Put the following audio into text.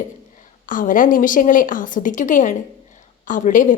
അവനാ നിമിഷങ്ങളെ ആസ്വദിക്കുകയാണ്. അവളുടെ.